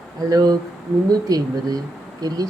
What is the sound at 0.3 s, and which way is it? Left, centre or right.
A woman's voice, right.